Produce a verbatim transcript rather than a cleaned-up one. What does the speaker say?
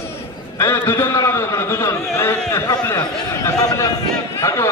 এই দুজন দাঁড়াবে ওখানে, দুজন। এই extra player, extra player.